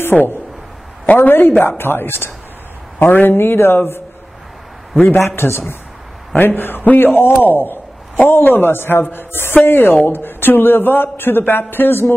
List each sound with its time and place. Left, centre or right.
0.0 s a man's voice: left
5.2 s a man's voice: left
6.3 s a man's voice: left